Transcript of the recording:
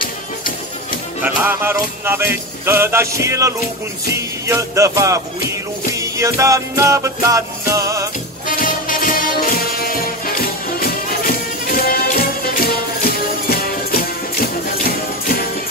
La Maronna avette da cielo lo consiglio de fa fuì lo figlio tanna per tanna.